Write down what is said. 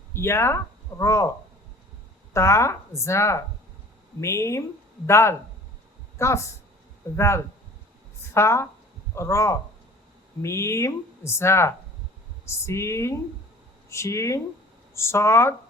ইয়া র, তা ঝা, মিম দাল, কাফ দাল, ফা র, মিম ঝা, সিন শিন সদ।